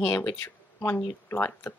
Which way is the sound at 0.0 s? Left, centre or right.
Left.